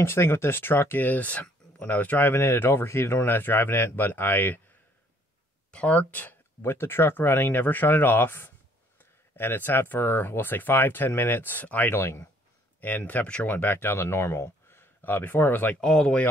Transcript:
Thing with this truck is when I was driving it, it overheated when I was driving it, but I parked with the truck running, never shut it off, and it sat for, we'll say, 5-10 minutes idling, and temperature went back down to normal. Before it was like all the way.